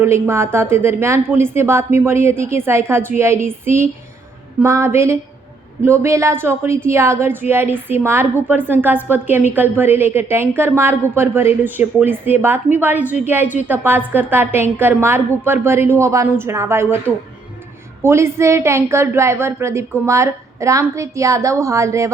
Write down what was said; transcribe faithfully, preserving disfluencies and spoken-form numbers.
પેટ્રોલિંગમાં હતા. તે દરમિયાન પોલીસને બાતમી મળી હતી કે સાયખા જીઆઈડીસીમાં આવેલ ગ્લોબેલા ચોકડીથી આગળ જીઆઈડીસી માર્ગ ઉપર શંકાસ્પદ કેમિકલ ભરેલ એક ટેન્કર માર્ગ ઉપર ભરેલું છે. પોલીસે બાતમીવાળી જગ્યાએ જઈ તપાસ કરતા ટેન્કર માર્ગ ઉપર ભરેલું હોવાનું જણાવાયું હતું. પોલીસે ટેન્કર ડ્રાઈવર પ્રદીપકુમાર રામકૃત યાદવ, હાલ રહેવાસી.